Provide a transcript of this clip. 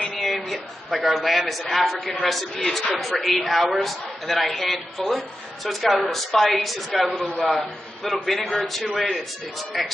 Like our lamb is an African recipe. It's cooked for 8 hours, and then I hand pull it. So it's got a little spice. It's got a little vinegar to it. It's